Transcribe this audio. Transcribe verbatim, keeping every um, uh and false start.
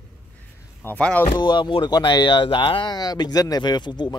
Hoàng Phát Auto mua được con này giá bình dân này về phục vụ mọi.